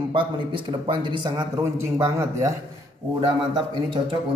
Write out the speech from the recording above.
4 menipis ke depan, jadi sangat runcing banget ya. Udah mantap, ini cocok.